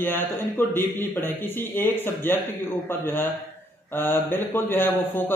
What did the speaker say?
है, तो इनको डीपली पढ़ें। किसी एक सब्जेक्ट के ऊपर जो है बिल्कुल जो है वो फोकस।